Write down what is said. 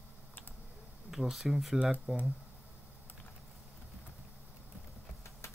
Rocín Flaco.